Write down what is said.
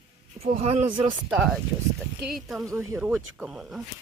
Погано зростають. Ось такий там з огірочками. Ну.